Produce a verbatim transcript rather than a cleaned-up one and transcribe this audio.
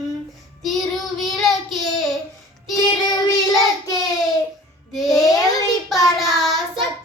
திருவிளக்கே திருவிளக்கே Devi Parasakthi.